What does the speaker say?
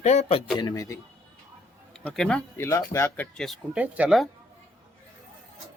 18. ఓకేనా? ఇలా back cut చేసుకుంటే చాలా.